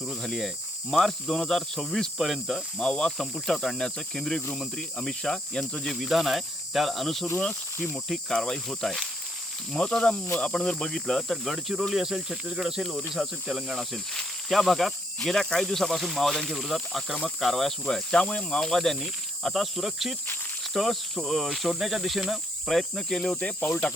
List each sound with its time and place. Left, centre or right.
0.0 s speech: centre
2.7 s speech: centre
3.2 s speech: centre
6.0 s speech: centre
9.7 s speech: centre
13.9 s speech: centre